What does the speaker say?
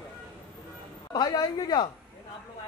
भाई आएंगे क्या?